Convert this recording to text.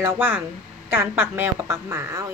ระหว่างการปักแมวกับปักหมา